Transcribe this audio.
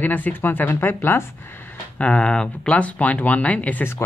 কিনা 6.75 plus 0.19 S square.